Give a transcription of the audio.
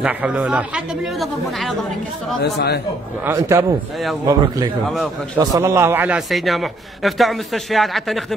لا حول ولا حتى بالعودة ضربون على ظهرك. صحيح. انت أبوه. مبروك لكم. وصلى الله على سيدنا محمد. افتحوا مستشفيات حتى نخدم.